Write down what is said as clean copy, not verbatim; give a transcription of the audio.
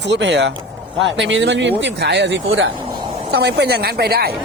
ฟู้ดไม่เหรอ ใช่ ไม่มีมันมีน้ำจิ้มขายอะซีฟู้ดอ่ะทำไมเป็นอย่างนั้นไปได้